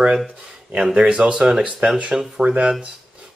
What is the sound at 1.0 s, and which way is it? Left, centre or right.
Speech, right.